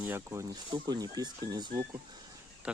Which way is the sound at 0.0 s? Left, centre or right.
Centre.